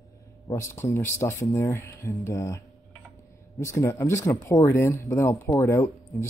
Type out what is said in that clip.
rust cleaner stuff in there, and I'm just gonna pour it in, but then I'll pour it out and just